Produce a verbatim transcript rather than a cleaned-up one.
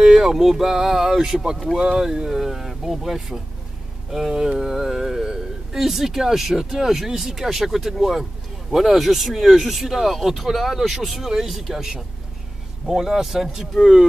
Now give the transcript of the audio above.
MOBA, je sais pas quoi, euh, bon bref. Euh, Easy Cash, tiens, j'ai Easy Cash à côté de moi. Voilà, je suis, je suis là, entre là, la chaussure et Easy Cash. Bon là, c'est un petit peu...